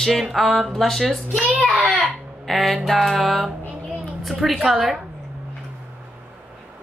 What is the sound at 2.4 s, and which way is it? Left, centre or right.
Speech, centre.